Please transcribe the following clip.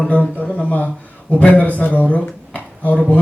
ನಮ್ಮ ಉಪೇಂದ್ರ ಸರ್ ಅವರು.